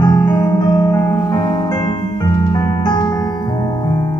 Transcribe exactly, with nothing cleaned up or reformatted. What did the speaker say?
(no speech)